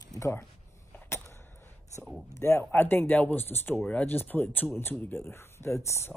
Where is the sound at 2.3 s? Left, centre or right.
Left.